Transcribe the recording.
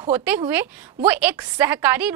होते हुए वो एक सहकारी।